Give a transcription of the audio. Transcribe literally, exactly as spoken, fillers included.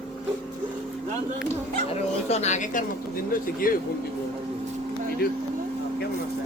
আরে ওইসন আগেকার মতো দিন রয়েছে, গিয়ে ফোন দিব। ভিডিও কেমন আছে?